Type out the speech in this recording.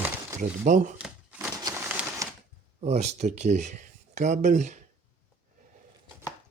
Придбав. Ось такий кабель.